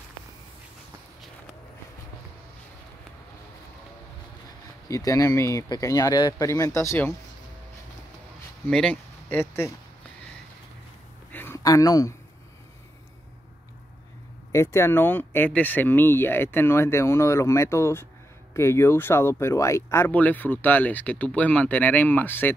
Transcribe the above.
Aquí tiene mi pequeña área de experimentación. Miren este anón. Este anón es de semilla. Este no es de uno de los métodos que yo he usado, pero hay árboles frutales que tú puedes mantener en maceta.